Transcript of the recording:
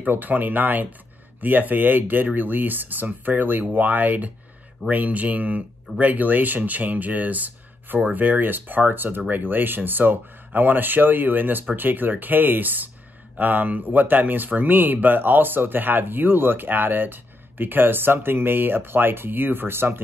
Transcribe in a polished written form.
April 29th, the FAA did release some fairly wide-ranging regulation changes for various parts of the regulation. So I want to show you in this particular case what that means for me, but also to have you look at it because something may apply to you for something.